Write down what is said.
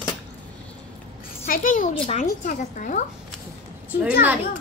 달팽이 우리 많이 찾았어요? 진짜요? 10마리.